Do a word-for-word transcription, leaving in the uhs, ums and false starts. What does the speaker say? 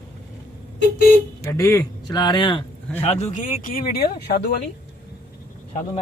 गड्डी चला रहे हैं। शादू की की वीडियो, शादू वाली, शादू।